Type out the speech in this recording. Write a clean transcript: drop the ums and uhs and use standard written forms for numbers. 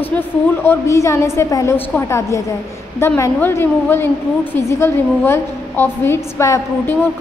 उसमें फूल और बीज आने से पहले उसको हटा दिया जाए। The manual removal include physical removal of weeds by uprooting और।